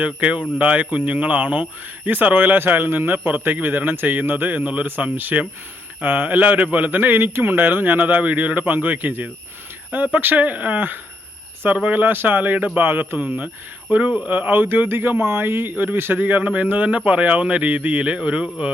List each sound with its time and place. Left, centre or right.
0.0 s a man's voice: right